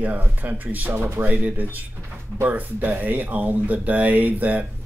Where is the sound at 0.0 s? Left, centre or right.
Right.